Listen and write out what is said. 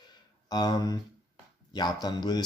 Ja, dann wurde